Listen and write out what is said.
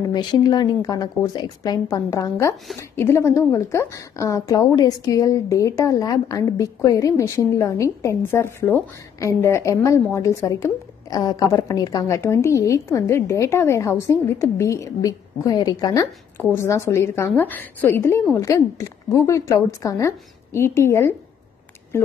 Machine லேர்னிங்கான course explain பண்ணுறாங்க. இதில் வந்து உங்களுக்கு cloud SQL, data lab and BigQuery, machine learning, TensorFlow and ML models வரைக்கும் கவர் பண்ணியிருக்காங்க. 28th வந்து data where housing with big குயரிக்கான course தான் சொல்லியிருக்காங்க. ஸோ இதுலேயும் உங்களுக்கு கூகுள் க்ளவுட்ஸ்க்கான ETL.